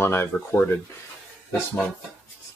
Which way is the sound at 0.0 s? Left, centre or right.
Left.